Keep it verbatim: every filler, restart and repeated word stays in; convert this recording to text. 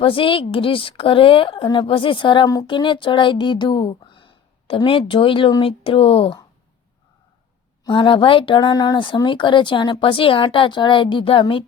પછી ગ્રીસ કરે અને પછી સરા મૂકીને ચડાવી દીધું. તમે જોઈ લો મિત્રો, મારા ભાઈ ટણા સમય કરે છે અને પછી આટા ચડાવી દીધા.